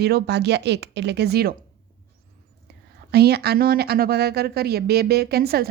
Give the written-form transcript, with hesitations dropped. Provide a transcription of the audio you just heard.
0 ભાગ્યા 1 એટલે કે 0. અહીંયા આનો અને આનો ભાગાકાર કરીએ, બે બે કેન્સલ.